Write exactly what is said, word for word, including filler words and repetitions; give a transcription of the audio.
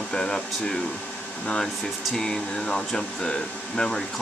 That up to nine fifteen, and then I'll jump the memory clock.